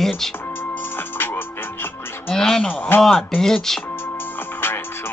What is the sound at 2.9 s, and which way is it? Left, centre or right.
Speech, left.